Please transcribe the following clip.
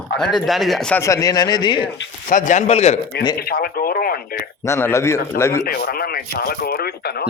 అంటే దానికి సార్ నేను అనేది సార్ జాన్పాల్ గారు మీరంటే చాలా గౌరవం అండి. నాన్న, love you, love you. ఎవరన్నా నేను చాలా గౌరవిస్తాను.